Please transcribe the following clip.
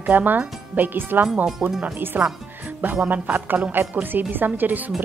Agama, baik Islam maupun non-Islam, bahwa manfaat kalung ayat kursi bisa menjadi sumber.